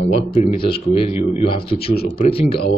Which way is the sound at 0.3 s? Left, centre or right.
Left.